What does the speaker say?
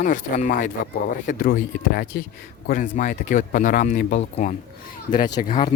Ресторан має два поверхи, другий і третій. Кожен має такий от панорамний балкон. До речі, як гарно.